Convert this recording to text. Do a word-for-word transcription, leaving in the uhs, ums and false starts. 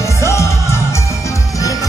¡Eso!